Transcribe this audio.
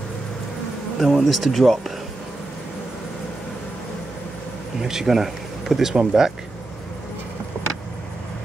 Don't want this to drop. I'm actually gonna put this one back.